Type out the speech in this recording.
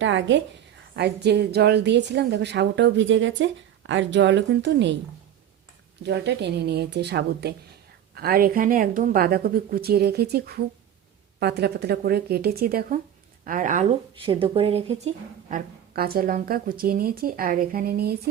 আগে। আর যে জল দিয়েছিলাম দেখো সাবুটাও ভিজে গেছে, আর জলও কিন্তু নেই, জলটা টেনে নিয়েছে সাবুতে। আর এখানে একদম বাঁধাকপি কুচিয়ে রেখেছি, খুব পাতলা পাতলা করে কেটেছি দেখো। আর আলু সেদ্ধ করে রেখেছি, আর কাঁচা লঙ্কা কুচিয়ে নিয়েছি। আর এখানে নিয়েছি।